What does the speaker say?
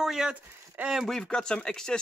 Yet. And we've got some accessories.